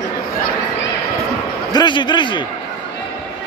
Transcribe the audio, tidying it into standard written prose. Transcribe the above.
Drži, drži!